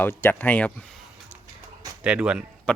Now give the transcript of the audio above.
เราจัดให้ครับ แต่ด่วน